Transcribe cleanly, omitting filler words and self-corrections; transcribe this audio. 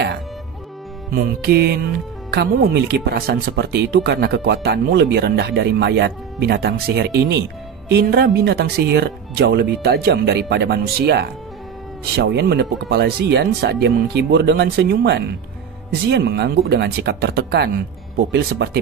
Mungkin kamu memiliki perasaan seperti itu karena kekuatanmu lebih rendah dari mayat binatang sihir ini. Indra binatang sihir jauh lebih tajam daripada manusia. Xiaoyan menepuk kepala Ziyan saat dia menghibur dengan senyuman. Ziyan mengangguk dengan sikap tertekan. Pupil seperti